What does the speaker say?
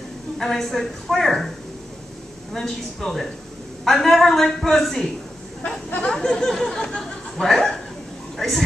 And I said, Claire. And then she spilled it. I've never licked pussy. What? I said,